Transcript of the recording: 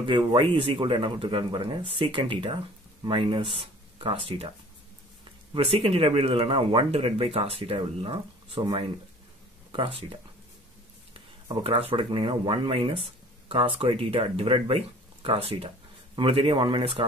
உங்களுக்கு y is equal to என்ன கொடுத்துருக்காங்க பாருங்க, secant theta minus cos theta. இப்போ secant theta எப்படி எழுதலாம்னா 1 divided by cos theta எழுதலாம். So minus cos theta. அப்போ கிராஸ் ப்ராடக்ட் பண்ணீங்கன்னா 1 minus cos square theta divide by cos theta. நம்மளுக்கு தெரியும் 1 minus cos.